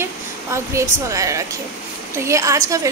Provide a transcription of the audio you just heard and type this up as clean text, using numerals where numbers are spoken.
और ग्रेप्स वगैरह रखे। तो ये आज का।